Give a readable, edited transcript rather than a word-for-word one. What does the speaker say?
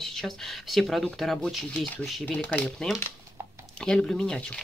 Сейчас все продукты рабочие, действующие, великолепные. Я люблю менять.